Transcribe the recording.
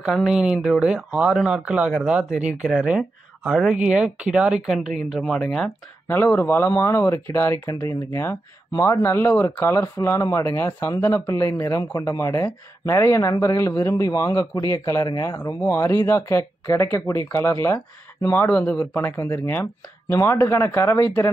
கண்ணின்றோடு 6 நாட்கள் ஆகிறதா தெரிவிக்கிறாரு. அழகிய கிடாரி கன்று என்ற மாடுங்க. நல்ல ஒரு வளமான ஒரு கிடாரி கன்றுங்க. மாடு நல்ல ஒரு கலர்ஃபுல்லான மாடுங்க. சந்தன பிள்ளை நிறம் கொண்ட மாடு. நிறைய நண்பர்கள் விரும்பி வாங்கக்கூடிய கலருங்க. ரொம்ப அரிதாக கிடைக்கக்கூடிய கலரில் இந்த மாடு வந்து விற்பனைக்கு வந்துருங்க. இந்த மாட்டுக்கான கறவை திறன்.